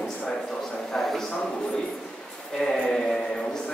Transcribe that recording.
Distretto sanitario di Sanluri, un distretto.